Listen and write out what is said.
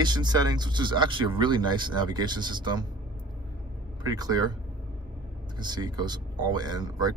Settings, which is actually a really nice navigation system. Pretty clear. You can see it goes all the way in, right.